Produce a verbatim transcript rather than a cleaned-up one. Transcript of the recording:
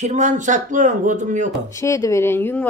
Kirman saklıyorsun, kodum yok. Şey de veren yün.